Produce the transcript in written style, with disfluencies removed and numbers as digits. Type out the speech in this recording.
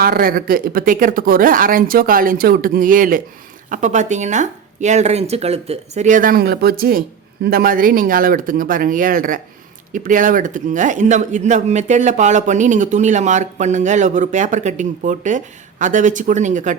6.5 இருக்குது. இப்போ தைக்கிறதுக்கு ஒரு அரை இன்ச்சோ கால் இன்ச்சோ விட்டுக்குங்க, 7. அப்போ பார்த்தீங்கன்னா 7.5 இன்ச்சு கழுத்து. சரியாக தானுங்களே போச்சு. இந்த மாதிரி நீங்கள் அளவு எடுத்துங்க பாருங்கள், 7.5 இப்படி அளவு எடுத்துக்கோங்க. இந்த மெத்தடில் ஃபாலோ பண்ணி நீங்கள் துணியில் மார்க் பண்ணுங்கள். இல்லை ஒரு பேப்பர் கட்டிங் போட்டு அதை வச்சு கூட நீங்கள் கட்.